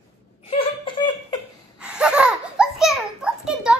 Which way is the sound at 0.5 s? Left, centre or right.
Centre.